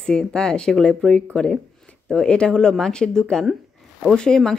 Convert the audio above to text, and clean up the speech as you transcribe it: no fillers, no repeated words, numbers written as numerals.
তা সেগুলাই প্রয়োগ করে। তো এটা হলো মাংসের দোকান। অবশ্যই মাংস।